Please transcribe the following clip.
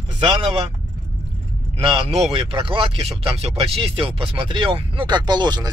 заново на новые прокладки, чтобы там все почистил, посмотрел. Ну, как положено.